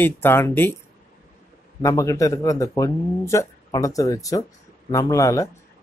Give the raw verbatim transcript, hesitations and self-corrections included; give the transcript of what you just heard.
தாண்டி நம்மக்கிட்ட இருக்கிற அந்த கொஞ்சம் பணத்தை வச்சும் நம்மளால்.